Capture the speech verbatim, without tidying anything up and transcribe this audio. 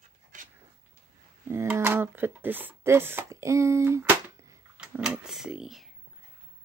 And I'll put this disc in. Let's see.